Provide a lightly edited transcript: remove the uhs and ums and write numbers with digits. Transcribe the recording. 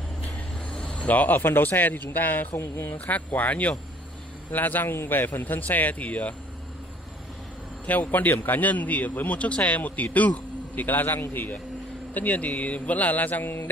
Đó, ở phần đầu xe thì chúng ta không khác quá nhiều. La răng về phần thân xe thì theo quan điểm cá nhân thì với một chiếc xe 1,4 tỷ thì cái la răng thì tất nhiên thì vẫn là la răng.